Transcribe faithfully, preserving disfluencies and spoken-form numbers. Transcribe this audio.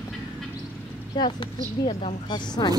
Сейчас я тебе дам, Хасан.